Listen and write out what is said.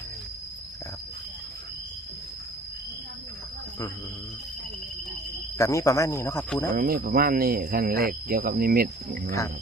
ครับ ก็มีประมาณนี้เนาะครับปู่เนาะ มันมีประมาณนี้ขั้นเลขเกี่ยวกับนิมิต ครับ